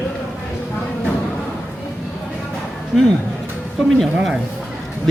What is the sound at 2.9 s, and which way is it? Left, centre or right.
Speech, centre.